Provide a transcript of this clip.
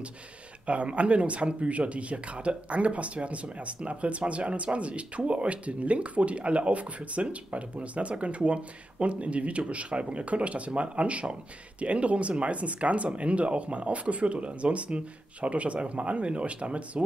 Anwendungshandbücher, die hier gerade angepasst werden zum 1. April 2021. Ich tue euch den Link, wo die alle aufgeführt sind, bei der Bundesnetzagentur, unten in die Videobeschreibung. Ihr könnt euch das hier mal anschauen. Die Änderungen sind meistens ganz am Ende auch mal aufgeführt oder ansonsten schaut euch das einfach mal an, wenn ihr euch damit so